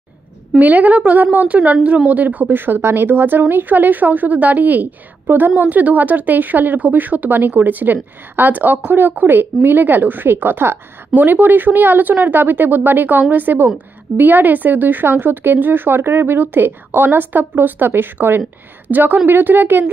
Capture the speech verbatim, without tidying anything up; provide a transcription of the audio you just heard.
মিলে গেল প্রধানমন্ত্রী নরেন্দ্র মোদীর ভবিষ্যৎবাণী। দু হাজার উনিশ সালে সংসদে দাঁড়িয়েই প্রধানমন্ত্রী দু হাজার তেইশ সালের ভবিষ্যৎবাণী করেছিলেন। আজ অক্ষরে অক্ষরে মিলে গেল সেই কথা। মণিপুর ইস্যু নিয়ে আলোচনার দাবিতে বুধবারই কংগ্রেস এবং বিআরএস এর দুই সাংসদ কেন্দ্রীয় সরকারের বিরুদ্ধে অনাস্থা প্রস্তাব পেশ করেন। যখন বিরোধীরা কেন্দ্রীয়